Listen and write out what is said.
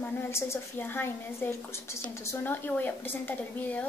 Manuel, soy Sofía Jaimes del curso 801 y voy a presentar el video.